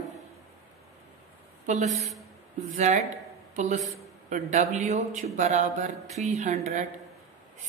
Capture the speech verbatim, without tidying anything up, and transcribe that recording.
Plus Z plus W چھُ برابر three hundred.